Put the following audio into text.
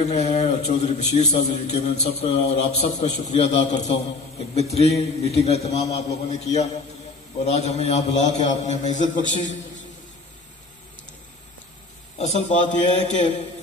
में है और चौधरी बशीर साहब यूके में, सबका और आप सबका शुक्रिया अदा करता हूँ। एक बेहतरीन मीटिंग का अहतमाम आप लोगों ने किया और आज हमें यहाँ बुला के आपने हमें इज़्ज़त बख्शी। असल बात यह है कि।